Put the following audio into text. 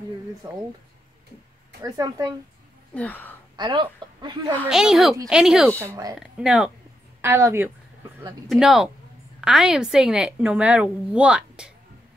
Years old or something. I don't remember. Anywho. No, I love you. Love you too. No, I am saying that no matter what.